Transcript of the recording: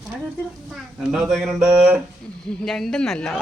രണ്ടാമത്തെ എങ്ങനെയുണ്ട്? രണ്ടും നല്ല.